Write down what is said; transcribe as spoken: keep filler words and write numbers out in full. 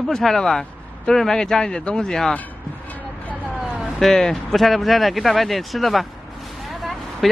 不拆了吧，都是买给家里的东西哈。对，不拆了，不拆了，给大白点吃的吧。拜拜。回家。